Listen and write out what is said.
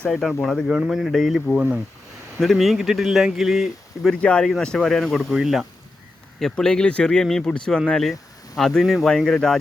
ആയിട്ടാണ് പോകുന്നത്. അത് ഗവൺമെൻറ്റിന് ഡെയിലി പോകുന്നതാണ്. എന്നിട്ട് മീൻ കിട്ടിയിട്ടില്ലെങ്കിൽ ഇവർക്ക് ആരെങ്കിലും നഷ്ടപരിഹാരം കൊടുക്കില്ല. എപ്പോഴെങ്കിലും ചെറിയ മീൻ പിടിച്ച് വന്നാൽ അതിന് ഭയങ്കര.